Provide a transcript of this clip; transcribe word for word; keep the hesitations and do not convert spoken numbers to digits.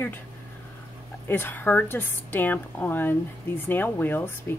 It's hard to stamp on these nail wheels because